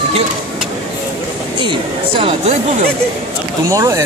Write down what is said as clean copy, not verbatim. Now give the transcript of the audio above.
Thank you. Eh, sial lah, today both your tomorrow and.